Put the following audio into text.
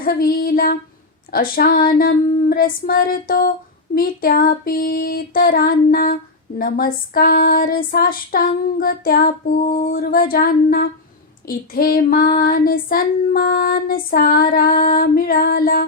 वाढविला. अशा नम्र स्मरतो मी त्या पितरांना, नमस्कार साष्टांग त्या पूर्वजांना. इथे मान सन्मान सारा मिळाला.